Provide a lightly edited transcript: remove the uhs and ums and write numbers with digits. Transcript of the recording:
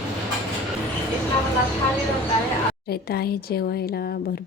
इतना वाला थाली रहता है। इथं आहे जेवायला भरपूर.